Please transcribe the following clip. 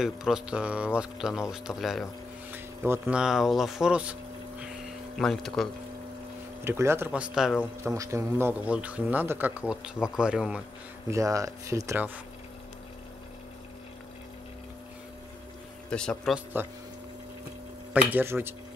И просто вазку туда новую вставляю. И вот на Олофорус маленький такой регулятор поставил, потому что ему много воздуха не надо, как вот в аквариумы для фильтров. То есть я просто поддерживать.